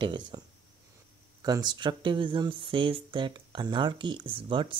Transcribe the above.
Constructivism says that anarchy is what